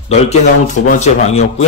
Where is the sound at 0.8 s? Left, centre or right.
Left.